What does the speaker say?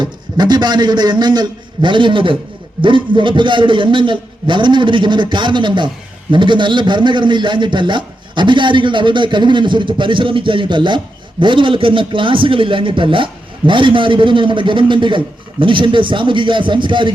മദ്യപാനികളുടെ എണ്ണങ്ങൾ വളരുന്നത്, ദുർനടപ്പുകാരുടെ എണ്ണങ്ങൾ വളർന്നുകൊണ്ടിരിക്കുന്നതിന് കാരണം എന്താ? നമുക്ക് നല്ല ഭരണഘടന ഇല്ലാഞ്ഞിട്ടല്ല, അധികാരികൾ അവരുടെ കഴിവിനനുസരിച്ച് പരിശ്രമിക്കാഞ്ഞിട്ടല്ല, ബോധവൽക്കരണ ക്ലാസുകൾ ഇല്ലാഞ്ഞിട്ടല്ല. മാറി മാറി വരുന്ന നമ്മുടെ ഗവൺമെന്റുകൾ മനുഷ്യന്റെ സാമൂഹിക സാംസ്കാരിക.